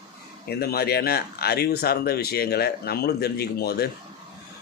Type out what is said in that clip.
இந்த மாதிரியான அறிவு சார்ந்த விஷயங்களை நம்மளும் தெரிஞ்சிக்கும் போது.